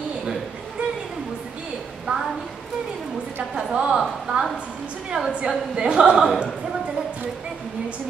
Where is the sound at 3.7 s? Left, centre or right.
Centre.